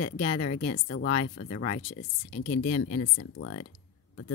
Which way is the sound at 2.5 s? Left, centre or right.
Left.